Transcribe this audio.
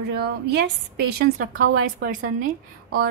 और yes, patience रखा हुआ है इस पर्सन ने। और।